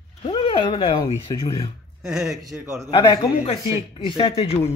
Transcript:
Dove l'abbiamo visto, Giulio? Chi si ricorda? Vabbè, comunque sì, il 7 giugno.